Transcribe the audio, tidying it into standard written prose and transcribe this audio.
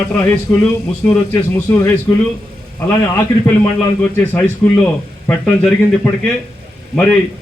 High school, Musunuru వచ్చేసి Musunuru high school, అలానే ఆకిరిపల్లి మండలానికి వచ్చేసి హై స్కూల్లో పెట్టడం జరిగింది ఇప్పటికే. మరి.